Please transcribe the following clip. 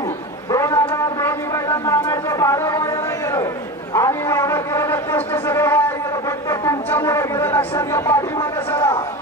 2000 दोन्ही बैलांना आणायचं भाडं वायाला गेलं आणि एवढं केलेलं कष्ट सगळं वाया गेलं, फक्त तुमच्यामुळे गेलं. लक्षात घ्या, पाठीमागे सरा.